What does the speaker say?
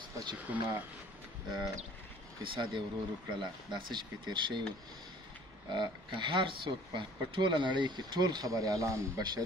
ته چې کومه قصه دې ورور وکړله، دا څه چې پرې تېر شوي، که هر څوک په ټوله نړۍ کې ټول خبریالان بشري.